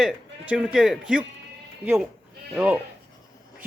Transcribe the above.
지금 이렇게 이게.